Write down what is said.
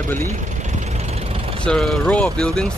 I believe. It's a row of buildings.